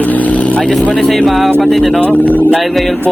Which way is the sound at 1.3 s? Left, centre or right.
Centre.